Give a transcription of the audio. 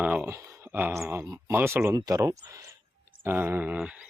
மகசூல் வந்து தரும்.